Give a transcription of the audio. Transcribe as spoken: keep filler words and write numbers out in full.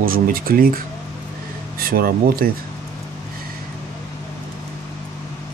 Должен быть клик. Все работает.